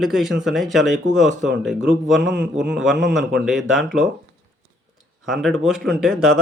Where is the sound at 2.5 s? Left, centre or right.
Centre.